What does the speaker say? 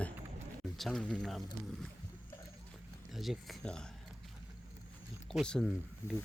장남 아직 꽃은.